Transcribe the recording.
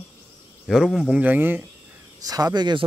여러분 봉장이 400에서